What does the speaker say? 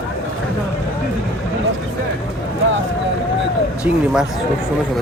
চিংড়ি মাছ খুব সুন্দর সুন্দর।